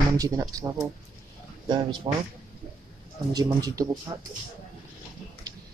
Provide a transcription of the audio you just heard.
Jumanji The Next Level there as well. And Jumanji Double Pack.